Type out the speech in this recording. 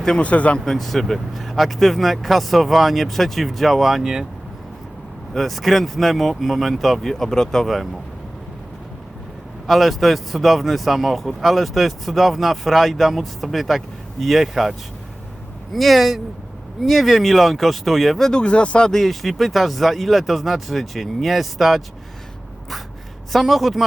Muszę zamknąć szyby. Aktywne kasowanie, przeciwdziałanie skrętnemu momentowi obrotowemu. Ależ to jest cudowny samochód, ależ to jest cudowna frajda móc sobie tak jechać. Nie wiem, ile on kosztuje. Według zasady, jeśli pytasz za ile, to znaczy, że cię nie stać. Samochód ma